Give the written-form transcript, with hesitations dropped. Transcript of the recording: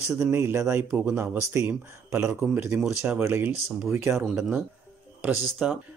തന്നെ ഇല്ലാതായി പോകുന്ന അവസ്ഥയും പലർക്കും രതിമൂർച്ഛാ വേളയിൽ സംഭവിക്കാറുണ്ടെന്ന് പ്രശസ്ത.